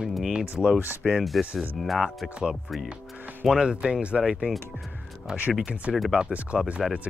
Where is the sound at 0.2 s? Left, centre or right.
Centre.